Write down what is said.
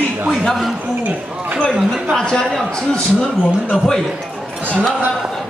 为他们服务，所以你们大家要支持我们的会，使到他。